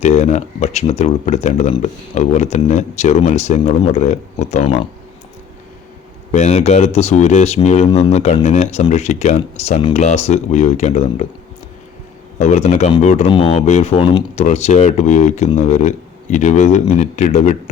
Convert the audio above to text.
നിത്യേന ഭക്ഷണത്തിൽ ഉൾപ്പെടുത്തേണ്ടതുണ്ട്. അതുപോലെ തന്നെ ചെറു മത്സ്യങ്ങളും വളരെ ഉത്തമമാണ്. വേനൽക്കാലത്ത് സൂര്യരശ്മികളിൽ നിന്ന് കണ്ണിനെ സംരക്ഷിക്കാൻ സൺഗ്ലാസ് ഉപയോഗിക്കേണ്ടതുണ്ട്. അതുപോലെ തന്നെ കമ്പ്യൂട്ടറും മൊബൈൽ ഫോണും തുടർച്ചയായിട്ട് ഉപയോഗിക്കുന്നവർ 20 മിനിറ്റ് ഇടവിട്ട്.